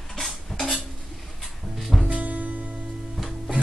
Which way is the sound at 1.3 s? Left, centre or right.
Centre.